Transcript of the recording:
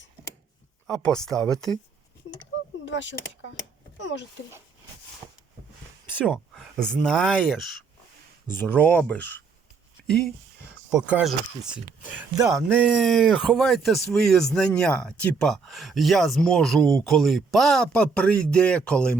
А поставити? Ну, два щелчка. Ну, может, три. Все. Знаєш, зробиш і покажеш усім. Да, не ховайте свої знання. Типа, я зможу, коли папа прийде, коли.